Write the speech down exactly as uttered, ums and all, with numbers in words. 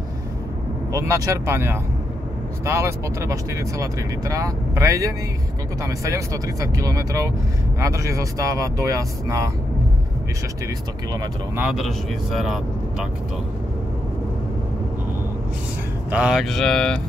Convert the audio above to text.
Od načerpania stále spotreba štyri celé tri litra, prejdených, koľko tam je, sedemstotridsať kilometrov, v nádrži zostáva dojazd na vyše štyristo kilometrov. Nádrž vyzerá takto. No. Takže